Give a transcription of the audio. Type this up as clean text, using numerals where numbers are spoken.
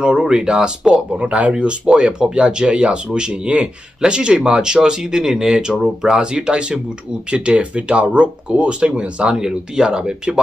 တော်တို့တွေဒါ Sport ပေါ့နော် Diario Sport ရဲ့ဖော်ပြချက်အရဆိုလို့ရှိရင်လက်ရှိချိန်မှာ Chelsea အသင်းနေနဲ့ကျွန်တော်တို့ Brazil တိုက်စစ်မှူးတူဖြစ်တဲ့ Vitor Roque ကိုစိတ်ဝင်စားနေတယ်လို့သိရတာပဲဖြစ်ပါ။